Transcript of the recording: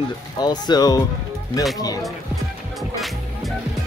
Also milky.